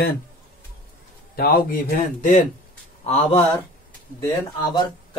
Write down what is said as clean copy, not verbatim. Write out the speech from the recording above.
Tau given, then our.